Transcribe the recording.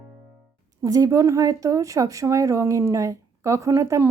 জীবন হয়তো সবসময় রঙিন নয়, কখনো তা।